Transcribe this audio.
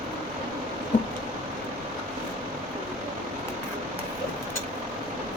(no speech)